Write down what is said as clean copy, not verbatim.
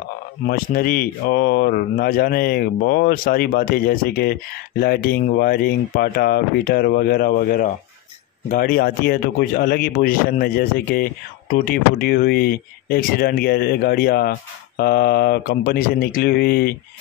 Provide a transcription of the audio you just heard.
Machinery और ना जाने बहुत सारी बातें, जैसे कि लाइटिंग, वायरिंग, पाटा, फीटर वगैरह वगैरह। गाड़ी आती है तो कुछ अलग ही पोजीशन में, जैसे कि टूटी फूटी हुई, एक्सीडेंट गाड़ियाँ, कंपनी से निकली हुई।